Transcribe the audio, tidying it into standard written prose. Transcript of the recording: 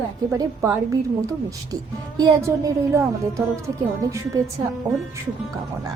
একেবারে বারবির মতো মিষ্টি। হিয়ার জন্য রইল আমাদের তরফ থেকে অনেক শুভেচ্ছা, অনেক শুভকামনা।